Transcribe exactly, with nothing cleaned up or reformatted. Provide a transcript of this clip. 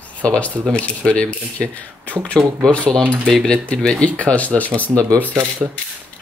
Savaştırdığım için söyleyebilirim ki çok çabuk burst olan bir Beyblade değil ve ilk karşılaşmasında burst yaptı.